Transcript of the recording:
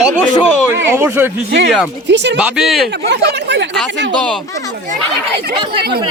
অবশ্যই অবশ্যই ফিসি দিয়াম। ভাবি আছেন তো?